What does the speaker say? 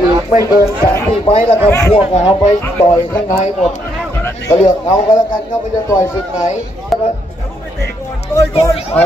อีกไม่เกิน3-4 ไฟแล้วครับพวกเอาไปต่อยข้างในหมด ก็เลือกเอาก็แล้วกันครับว่าจะต่อยศึกไหน